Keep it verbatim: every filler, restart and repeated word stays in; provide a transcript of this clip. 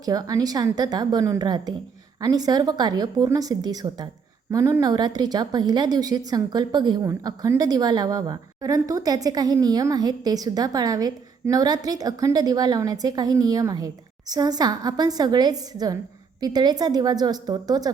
आणि शांतता बनून राहते आणि सर्व कार्य पूर्ण सिद्धीस होतात. म्हणून नवरात्रीच्या पहिल्या दिवशीच संकल्प घेऊन अखंड दिवा लावावा. परंतु त्याचे काही नियम आहेत, ते सुद्धा पाळावेत. नवरात्रीत अखंड दिवा लावण्याचे काही नियम आहेत. सहसा आपण सगळेच जण पितळेचा दिवा जो असतो तोच.